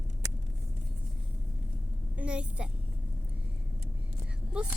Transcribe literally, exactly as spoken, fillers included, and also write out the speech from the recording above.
Neyse. Bu.